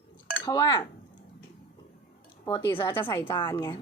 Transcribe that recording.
เพราะว่า ปกติจะใส่จานไง